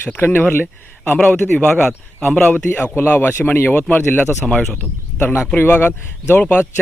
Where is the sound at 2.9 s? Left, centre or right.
Left.